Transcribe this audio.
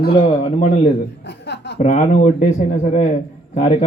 అందులో అనుమానం లేదు. ప్రాణం వడ్డేసైనా సరే కార్యకర్త.